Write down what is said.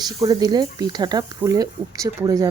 বেশি করে দিলে পিঠাটা ফুলে উপচে পড়ে যাবে।